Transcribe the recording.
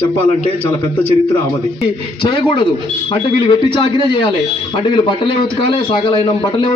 చెప్పాలంటే చాలా పెద్ద చరిత్ర ఆమెది. చేయకూడదు అంటే వీళ్ళు వెట్టి చాకిరే చేయాలి, అంటే వీళ్ళు బట్టలే ఉతకాలి, సాగలైన బట్టలే.